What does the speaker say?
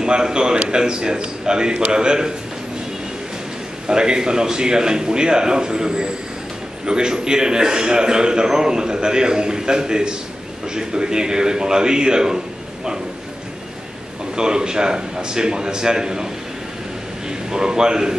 Sumar todas las instancias habidas y por haber para que esto no siga en la impunidad, ¿no? Yo creo que lo que ellos quieren es reinar a través del terror. Nuestra tarea como militantes es un proyecto que tiene que ver con la vida, con todo lo que ya hacemos de hace años, ¿no? Y por lo cual